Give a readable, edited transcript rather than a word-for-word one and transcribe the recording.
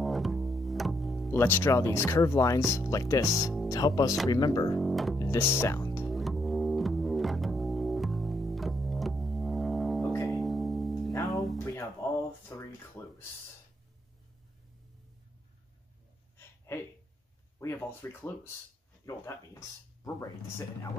Let's draw these curved lines like this to help us remember this sound. Okay, now we have all three clues. Hey, we have all three clues. You know what that means? We're ready to sit in our